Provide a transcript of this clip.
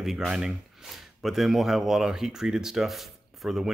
Heavy grinding. But then we'll have a lot of heat treated stuff for the